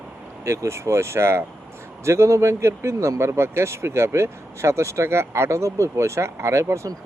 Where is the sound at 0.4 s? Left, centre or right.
Right.